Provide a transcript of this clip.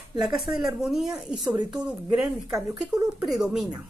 La casa de la armonía y sobre todo grandes cambios. ¿Qué color predomina?